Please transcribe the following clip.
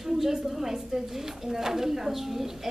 Just do my studies in another country.